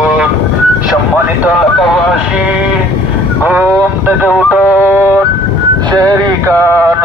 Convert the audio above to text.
সম্মানিত এলাকাবাসী, ঘুম থেকে উঠুন, সেহরি খান।